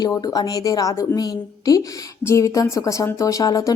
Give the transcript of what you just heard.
లోటు అనేదే రాదు. మీ ఇంటి జీవితం సుఖ సంతోషాలతో.